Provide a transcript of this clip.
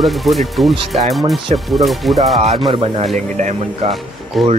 पूरे के पूरे टूल्स डायमंड से पूरा का पूरा आर्मर बना लेंगे, डायमंड का, गोल्ड।